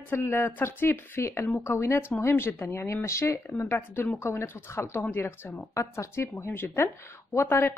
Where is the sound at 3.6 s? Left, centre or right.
Left.